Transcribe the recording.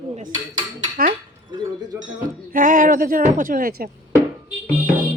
হ্যাঁ হ্যাঁ, রোদের জন্য প্রচুর হয়েছে।